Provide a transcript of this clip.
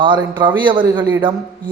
RN Ravi அவர்களிடம்.